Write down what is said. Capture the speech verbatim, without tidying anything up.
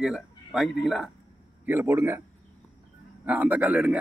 கீழே வாங்கிட்டீங்களா? கீழே போடுங்க. அந்த காலில் எடுங்க.